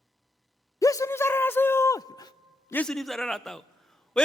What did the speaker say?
예수님 살아났어요. 예수님 살아났다고. 왜?